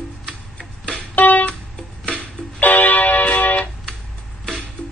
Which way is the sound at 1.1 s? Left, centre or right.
Left.